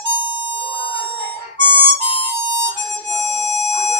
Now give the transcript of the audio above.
तो वो बाजू अटैक करेगा।